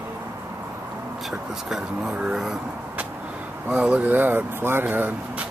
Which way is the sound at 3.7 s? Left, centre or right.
Centre.